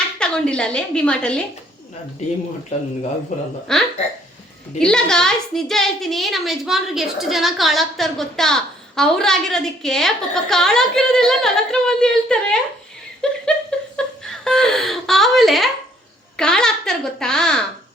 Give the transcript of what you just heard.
ಯಾಕೆ ತಗೊಂಡಿಲ್ಲ ಅಲ್ಲಿ ಡಿಮಾರ್ಟಲ್ಲಿ? ನಾನು ಡಿ ಮಾರ್ಟ್ಲ ನನಗೆ ಆಗಿ ಬರಲ್ಲ. ಆ? ಇಲ್ಲ ಗಾಯ್ಸ್, ನಿಜ ಹೇಳ್ತೀನಿ, ನಮ್ಮ ಯಜಮಾನ್ರಿಗೆ ಎಷ್ಟು ಜನ ಕಾಳಾಕ್ತಾರೆ ಗೊತ್ತಾ? ಅವ್ರಾಗಿರೋದಕ್ಕೆ ಪಾಪ ಕಾಳಾಕಿರೋದೆಲ್ಲ ನನ್ನ ಹತ್ರ ಬಂದು ಹೇಳ್ತಾರೆ. ಆಮೇಲೆ ಕಾಳಾಕ್ತಾರೆ ಗೊತ್ತಾ?